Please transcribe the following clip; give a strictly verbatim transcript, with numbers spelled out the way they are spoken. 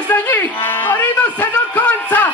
Za njih, borimo se do konca!